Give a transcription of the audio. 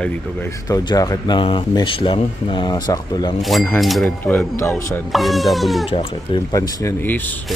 Dito guys. Ito jacket na mesh lang, na sakto lang. 112,000. BMW jacket. Ito yung pants niyan is